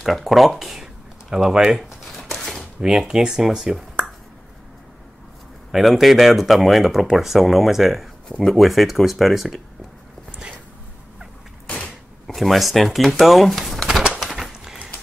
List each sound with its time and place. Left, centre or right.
0.0 s speech: centre
1.8 s shuffling cards: centre
2.8 s speech: centre
5.7 s speech: centre
8.5 s speech: centre
11.6 s creak: left
12.4 s speech: centre
14.1 s a sound: centre